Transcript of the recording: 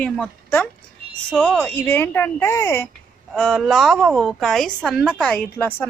మొత్తం. సో ఇవేంటంటే లావు అవ్వవు కాయ, సన్నకాయ, ఇట్లా.